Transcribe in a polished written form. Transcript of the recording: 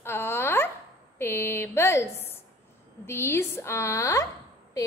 Are tables. These are